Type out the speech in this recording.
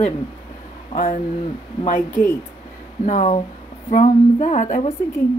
Limp on my gait. Now, from that, I was thinking,